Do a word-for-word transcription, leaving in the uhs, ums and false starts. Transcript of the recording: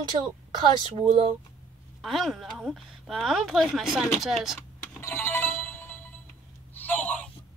To cuss, Wulo? I don't know, but I'm gonna play with my Simon Says.